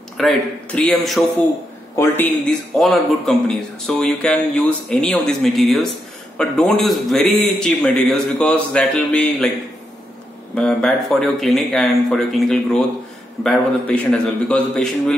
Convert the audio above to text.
Right, 3M, Shofu, Coltene, these all are good companies. So you can use any of these materials, but don't use very cheap materials because that will be like bad for your clinic and for your clinical growth, bad for the patient as well, because the patient will